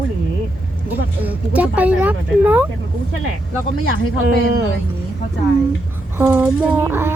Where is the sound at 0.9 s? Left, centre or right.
Centre.